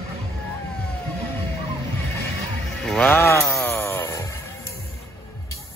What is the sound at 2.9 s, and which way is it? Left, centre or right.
Music, centre.